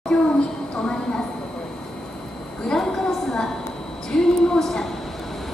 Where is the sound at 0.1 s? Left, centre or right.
Centre.